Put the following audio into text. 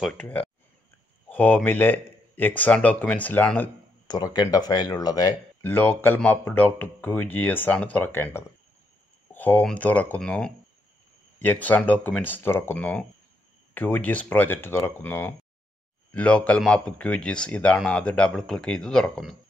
Software. ഹോമിലെ exam ഡോക്യുമെൻറ്റ്സിലാണ് തുറക്കേണ്ട ഫയലുള്ളത്. Local map .qgs ആണ് തുറക്കേണ്ടത്. Home തുറക്കുന്നു, എക്സാം ഡോക്യുമെൻറ്റ്സ് തുറക്കുന്നു, QGIS project തുറക്കുന്നു. Local map QGIS ഇതാണ്, അത് ഡബിൾ ക്ലിക്ക് ചെയ്ത് തുറക്കുന്നു.